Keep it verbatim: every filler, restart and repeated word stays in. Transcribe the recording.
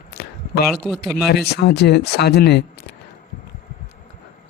બાળકો, તમારે સાંજે સાંજને.